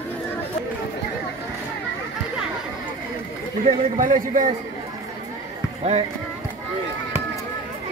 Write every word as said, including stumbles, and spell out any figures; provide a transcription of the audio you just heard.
Sibes, kepala Sibes. Baik.